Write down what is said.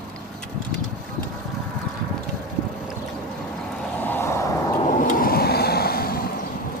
(no speech)